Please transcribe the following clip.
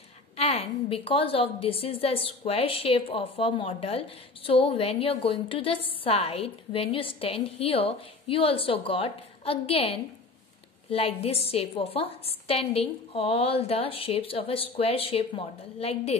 And because of this is the square shape of a model, so when you're going to the side, when you stand here, you also got again like this shape of a standing, all the shapes of a square shape model like this.